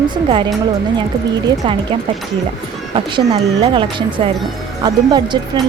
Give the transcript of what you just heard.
കാര്യങ്ങളും ഒന്നും ഞങ്ങൾക്ക് വീഡിയോ കാണിക്കാൻ പറ്റിയില്ല. പക്ഷെ നല്ല കളക്ഷൻസ് ആയിരുന്നു. അതും ബഡ്ജറ്റ് ഫ്രണ്ട്ലി.